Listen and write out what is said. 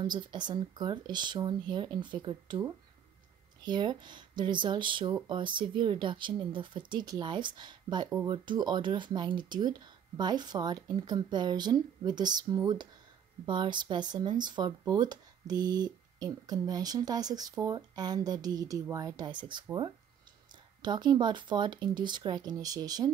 Terms of SN curve is shown here in figure 2. Here, the results show a severe reduction in the fatigue lives by over 2 order of magnitude by FOD in comparison with the smooth bar specimens for both the conventional Ti64 and the DED wire Ti64. Talking about FOD induced crack initiation,